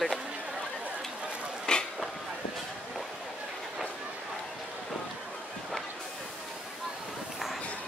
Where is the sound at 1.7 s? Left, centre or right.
Left.